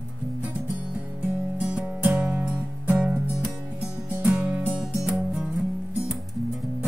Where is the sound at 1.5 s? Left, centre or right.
Centre.